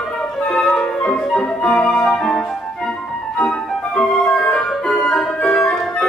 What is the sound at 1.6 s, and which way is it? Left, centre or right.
Music, centre.